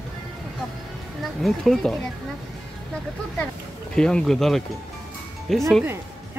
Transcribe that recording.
なんか取れた？なんか取ったら。ペヤングだらけ。え、それ。